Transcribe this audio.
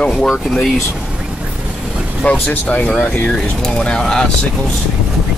Don't work in these. Folks, this thing right here is blowing out icicles.